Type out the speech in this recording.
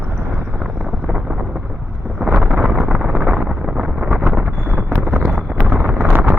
(no speech)